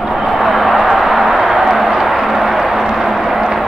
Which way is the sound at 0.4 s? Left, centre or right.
Centre.